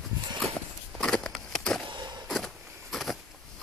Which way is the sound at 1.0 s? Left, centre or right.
Centre.